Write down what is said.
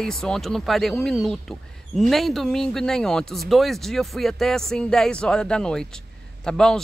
Isso ontem eu não parei um minuto, nem domingo e nem ontem. Os 2 dias eu fui até assim 10 horas da noite, tá bom?